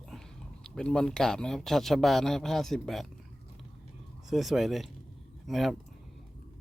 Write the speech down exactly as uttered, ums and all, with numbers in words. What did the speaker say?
เป็นบอลกราบนะครับฉัตรชบานะครับห้าสิบบาท สวยๆเลย นะครับ